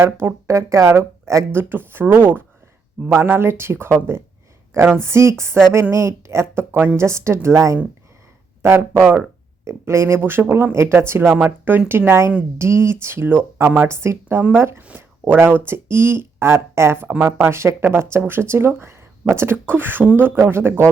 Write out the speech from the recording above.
এয়ারপোর্টটাকে আরও এক দুটো ফ্লোর বানালে ঠিক হবে, কারণ 6, 7, 8 এত কনজাস্টেড লাইন। তারপর প্লেনে বসে পড়লাম। এটা ছিল আমার 29D ছিল আমার সিট নাম্বার, ওরা হচ্ছে E আর F। আমার পাশে একটা বাচ্চা বসেছিল, বাচ্চাটা খুব সুন্দর করে আমার সাথে গল্প।